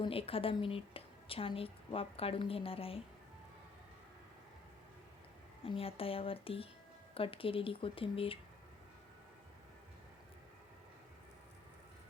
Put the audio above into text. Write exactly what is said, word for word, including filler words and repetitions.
एखादा मिनिट छान एक वाफ काढून घेणार आहे. आणि आता यावरती कट केलेली कोथिंबीर.